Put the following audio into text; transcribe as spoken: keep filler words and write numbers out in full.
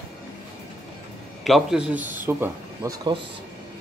Ich glaube, das ist super. Was kostet's?